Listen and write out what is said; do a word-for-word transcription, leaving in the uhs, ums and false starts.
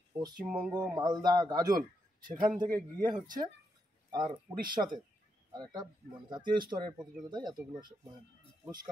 পশ্চিমবঙ্গ, মালদা, গাজল, সেখান থেকে গিয়ে হচ্ছে আর উড়িষ্যাতে আর একটা মানে জাতীয় স্তরের প্রতিযোগিতায় এতগুলো মানে পুরস্কার।